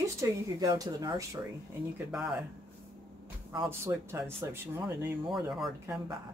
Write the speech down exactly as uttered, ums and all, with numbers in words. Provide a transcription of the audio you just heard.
Used to, you could go to the nursery and you could buy all the sweet potato slips you wanted. Anymore, they're hard to come by.